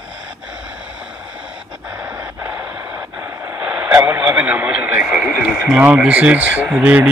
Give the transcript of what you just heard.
এমনভাবে নামাজ আদায় করো যেন। Now this is ready.